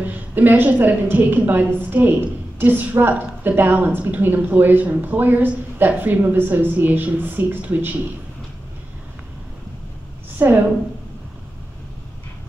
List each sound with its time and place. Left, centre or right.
0.0 s a woman's voice: right
10.3 s a woman's voice: right